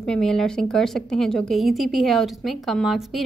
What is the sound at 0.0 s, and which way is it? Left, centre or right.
A woman's voice, centre.